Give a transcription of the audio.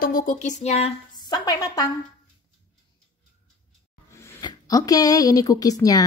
Tunggu cookiesnya sampai matang. Oke, ini cookiesnya.